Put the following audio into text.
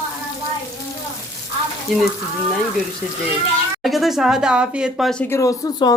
Yine sizinle görüşeceğiz. Arkadaşlar hadi afiyet bal şeker olsun. Soğan.